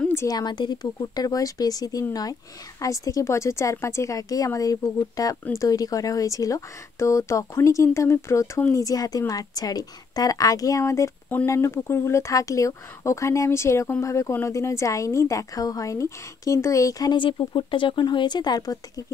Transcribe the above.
যে আমাদের এই পুকুরটার বয়স বেশি দিন নয়, আজ থেকে বছর 4-5 আগেই আমাদের এই পুকুরটা তৈরি করা হয়েছিল। তো তখনই কিন্তু আমি প্রথম নিজে হাতে মাছ ছাড়ি। তার আগে আমাদের অন্যান্য পুকুরগুলো থাকলেও ওখানে আমি সেরকমভাবে কোনোদিনও যাইনি, দেখাও হয়নি। কিন্তু এইখানে যে পুকুরটা যখন হয়েছে তারপর থেকে।